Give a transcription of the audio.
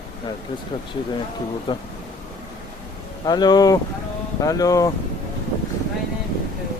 Herkes kaçıyor demek ki burada. Hello. Hello. My name is